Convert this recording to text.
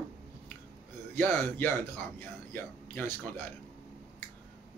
Il y a un drame, il y a un scandale.